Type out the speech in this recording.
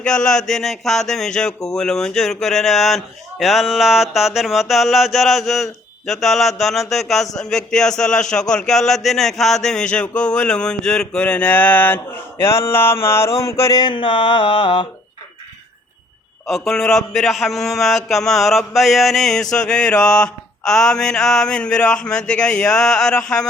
আল্লাহ দিনে খাদেম হিসেবে কবুল মঞ্জুর করে নেন। ইয়া আল্লাহ, তাদের মতো আল্লাহ যারা যত আল্লাহ ধনাত্মক কাজ ব্যক্তি আছে, আল্লাহ সকলকে আল্লাহ দিনে খাদেম হিসেবে কবুল মঞ্জুর করে নেন। ইয়া আল্লাহ, মাহরুম করেন না। وقل رب ارحمهما كما ربياني صغيرا. آمين آمين برحمتك يا أرحم।